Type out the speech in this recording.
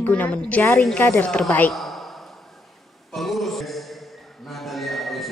Guna menjaring kader terbaik.